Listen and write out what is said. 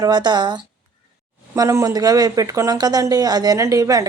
తర్వాత మనం ముందుగా వేపి పెట్టుకున్నాం కదండి, అదేనండి.